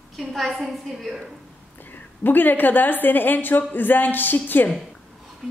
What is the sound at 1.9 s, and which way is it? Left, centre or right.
A woman's voice, left.